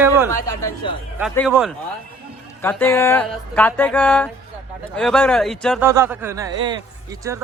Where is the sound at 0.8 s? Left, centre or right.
Centre.